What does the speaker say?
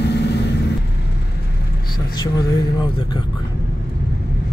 Sad ćemo da vidimo ovde kako je.